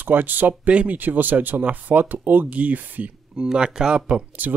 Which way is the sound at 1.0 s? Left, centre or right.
Right.